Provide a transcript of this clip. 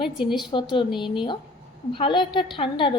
জিনিসপত্র নিয়ে নিও। ভালো একটা ঠান্ডা।